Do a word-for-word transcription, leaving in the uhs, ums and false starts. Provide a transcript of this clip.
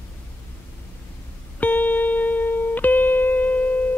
(no speech)